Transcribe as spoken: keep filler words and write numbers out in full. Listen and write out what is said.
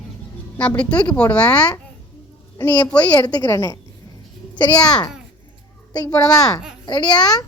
நான் அப்படி தூக்கி போடுவேன், நீங்கள் போய் எடுத்துக்கிறேன்னு. சரியா? தூக்கி போடவா? ரெடியா?